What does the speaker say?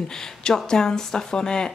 Jot down stuff on it.